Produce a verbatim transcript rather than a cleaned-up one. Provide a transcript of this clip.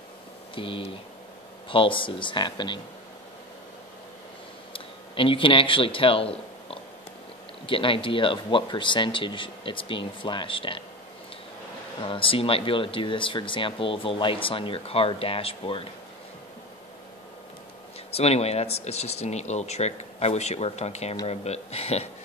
The pulses happening. And you can actually tell, get an idea of what percentage it's being flashed at. Uh, so you might be able to do this, for example, the lights on your car dashboard. So anyway, that's it's just a neat little trick. I wish it worked on camera, but.